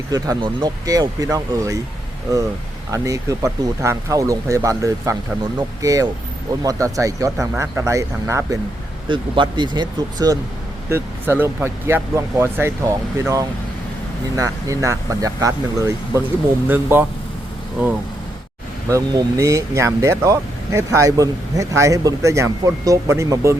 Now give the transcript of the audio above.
คือถนนนกแก้วพี่น้องเอ๋ย อันนี้คือประตูทางเข้าโรงพยาบาลเลยฝั่งถนนนกแก้ว โอ้ย มอเตอร์ไซค์จอดทางหน้าก็ได้ ทางหน้าเป็นตึกอุบัติเหตุฉุกเฉิน ตึกเฉลิมพระเกียรติหลวงพ่อไสทองพี่น้อง นี่นะ นี่นะ บรรยากาศเมืองเลย เบิ่งอีกมุมหนึ่งบ่ เบิ่งมุมนี้ยามแดดออก ให้ถ่ายให้เบิ่งแต่ยามฝนตก บัดนี้มาเบิ่ง